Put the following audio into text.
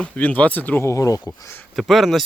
Він 22-го року. Тепер на